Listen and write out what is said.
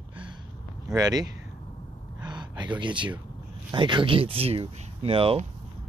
Ready? I go get you. I go get you. No.